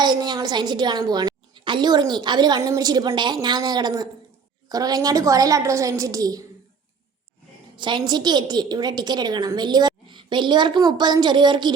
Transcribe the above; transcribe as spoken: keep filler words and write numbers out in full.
ഇന്ന് ഞങ്ങൾ science city കാണാൻ പോവാണ്. അല്ലു ഉറങ്ങി, അവർ കണ്ണും പിടിച്ചിരിപ്പുണ്ടേ. ഞാൻ ദേ കിടന്ന് കുറേ കഴിഞ്ഞാട്ട് കൊരയിലാട്ടോ science city. Science city എത്തി. ഇവിടെ ടിക്കറ്റ് എടുക്കണം. വലിയവർ വലിയവർക്ക് മുപ്പതും ചെറിയവർക്ക്.